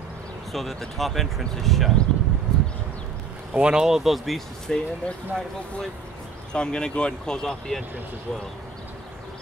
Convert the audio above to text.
so that the top entrance is shut. I want all of those bees to stay in there tonight, hopefully, so I'm gonna go ahead and close off the entrance as well.